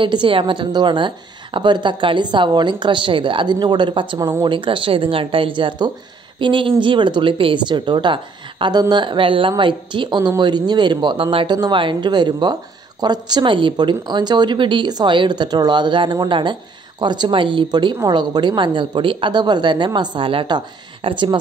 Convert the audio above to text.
ആയിട്ട് ചെയ്യാൻ പറ്റുന്നതുമാണ്. അപ്പോൾ ഒരു തക്കാളി സവോളയും ക്രഷ് ചെയ്ത് അതിന്റെ കൂടെ ഒരു പച്ചമുളകും കൂടിയും ക്രഷ് ചെയ്തും കണ്ടിട്ട് അതിൽ ചേർത്തു. പിന്നെ ഇഞ്ചി വെളുത്തുള്ളി പേസ്റ്റ് ഇട്ടു കേട്ടോ. അതൊന്ന് വെള്ളം വറ്റി ഒന്ന് മൊരിഞ്ഞ് വരുമ്പോൾ, നന്നായിട്ടൊന്ന് വഴണ്ട് വരുമ്പോൾ കുറച്ച് മല്ലിപ്പൊടിയും, എന്നുവെച്ചാൽ ഒരു പിടി സോയ എടുത്തിട്ടുള്ളൂ, അത് കാരണം കൊണ്ടാണ് കുറച്ച് മല്ലിപ്പൊടി, മുളക് പൊടി, മഞ്ഞൾപ്പൊടി, അതുപോലെ തന്നെ മസാല കേട്ടോ, ഇറച്ചി.